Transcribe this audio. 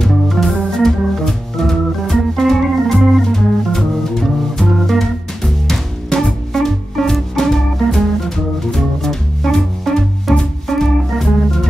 (no speech)